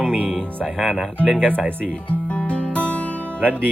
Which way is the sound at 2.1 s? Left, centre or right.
Left.